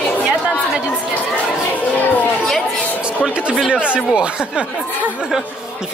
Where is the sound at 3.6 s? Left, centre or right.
Centre.